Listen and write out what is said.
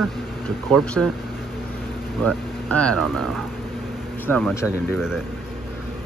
To corpse it, but I don't know. There's not much I can do with it.